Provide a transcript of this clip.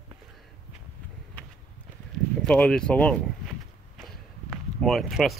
And follow this along. My trusty